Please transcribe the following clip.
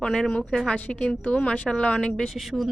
কনের মুখের হাসি কিন্তু মাশাআল্লাহ অনেক বেশি সুন্দর।